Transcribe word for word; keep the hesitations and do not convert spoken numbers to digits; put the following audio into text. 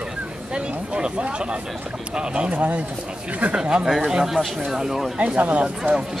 Oh, da fahren schon an. Nein, da war nicht. Wir haben noch Sag mal schnell Hallo. Eins haben wir noch.